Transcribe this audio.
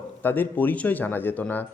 তাদের পরিচয় জানা যেত না।